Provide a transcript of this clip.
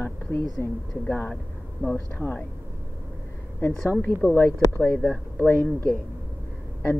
Not pleasing to God Most High. And some people like to play the blame game, and